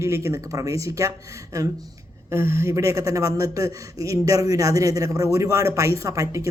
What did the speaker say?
നിങ്ങൾക്ക് പ്രവേശിക്കാം. ഇവിടെയൊക്കെ തന്നെ വന്നിട്ട് ഇന്റർവ്യൂവിന് അതിനെതിരൊക്കെ പറയും ഒരുപാട് പൈസ പറ്റിക്കുന്ന.